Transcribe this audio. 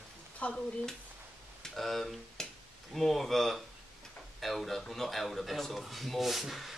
Target audience. More of a elder, well not elder, but sort of more.